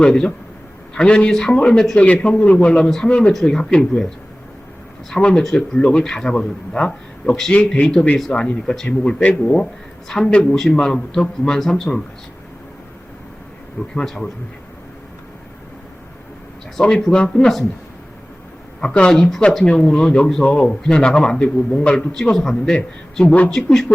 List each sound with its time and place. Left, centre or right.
0.0 s speech: centre
5.1 s speech: centre
13.9 s speech: centre
16.8 s speech: centre
18.8 s speech: centre
23.2 s speech: left
23.5 s speech: centre